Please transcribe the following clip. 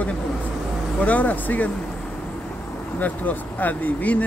Tiempo más. Por ahora siguen nuestros adivinen.